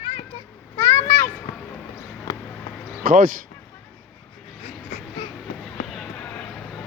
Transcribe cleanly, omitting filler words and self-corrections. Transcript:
Koş.